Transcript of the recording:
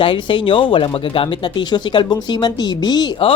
Dahil sa inyo, walang magagamit na tissue si Kalbong Seaman TV.